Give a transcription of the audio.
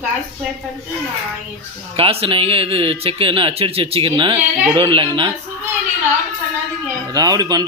காசு பே பண்ணிட்டு நான் வாங்கி வச்சுக்கிறேன். காசு நான் எங்கே இது செக்கு என்ன அச்சடிச்சு வச்சுக்கிறேன்னா குடோன்லங்கண்ணா. சும்மா நீ ராவடி பண்ணாதீங்க. ராவடி பண்ணுற.